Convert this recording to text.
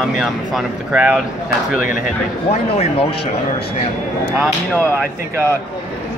Me, I'm in front of the crowd. That's really going to hit me. Why no emotion? I don't understand. I think.